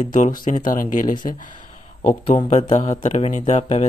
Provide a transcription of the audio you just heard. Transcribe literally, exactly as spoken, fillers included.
දොළොස් වෙනි තරගය ලෙස ඔක්තෝබර් දහහතර වෙනිදා පැවැත්.